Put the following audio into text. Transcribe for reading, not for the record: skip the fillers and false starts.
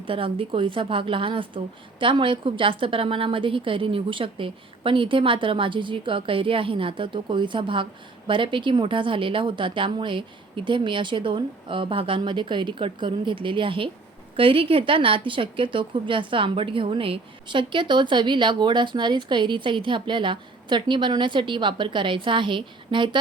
तर अगदी कोयीचा भाग लहान असतो, त्यामुळे खूप जास्त प्रमाणामध्ये ही कैरी निघू शकते. पण इथे मात्र माझी जी कैरी आहे ना, तर तो कोयीचा भाग बऱ्यापैकी मोठा झालेला होता, त्यामुळे इथे मी असे दोन भागांमध्ये कैरी कट करून घेतलेली आहे. कैरी घेताना ती शक्यतो खूप जास्त आंबट घेऊ नये. शक्यतो चवीला गोड असणारीच कैरीचा इथे आपल्याला चटणी बनवण्यासाठी वापर करायचा आहे, नाहीतर.